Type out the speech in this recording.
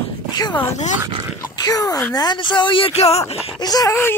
Come on then. Come on then. Is that all you got? Is that all you